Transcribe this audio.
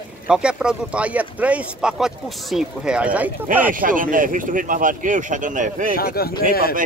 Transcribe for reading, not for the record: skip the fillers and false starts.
Qualquer produto aí é 3 pacotes por R$5. Aí tá vem, Chaga Neve, tu vende mais barato que eu, Chaga Neve. Vem pra